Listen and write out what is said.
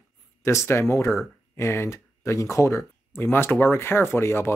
The step motor and the encoder. We must worry carefully about.